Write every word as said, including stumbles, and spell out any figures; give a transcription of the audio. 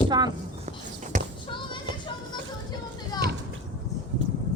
Штангу. Що ловити, якщо воно залетіло в дев'ятку?